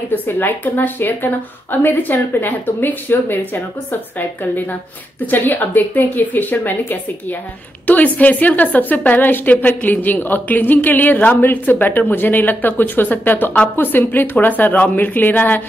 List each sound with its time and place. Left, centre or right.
0.1 s a woman's voice: left
7.8 s a woman's voice: left